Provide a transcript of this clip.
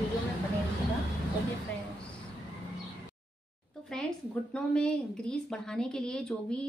Video में बने रहिएगा। ओके फ्रेंड्स, तो फ्रेंड्स घुटनों में ग्रीस बढ़ाने के लिए जो भी